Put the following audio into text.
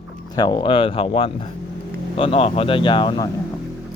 แถวเถาวัลย์ ต้นอ่อนเขาจะยาวหน่อยครับ